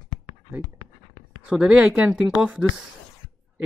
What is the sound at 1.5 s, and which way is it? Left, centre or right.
Speech, centre.